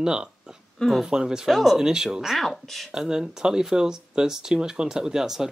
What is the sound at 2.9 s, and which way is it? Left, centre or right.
Speech, centre.